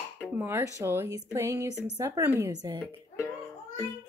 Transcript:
Marshall, he's playing you some supper music.